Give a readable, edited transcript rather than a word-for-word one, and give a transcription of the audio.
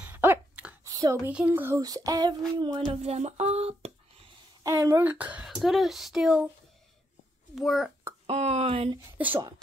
Okay, so we can close every one of them up, and we're gonna still work on the storm.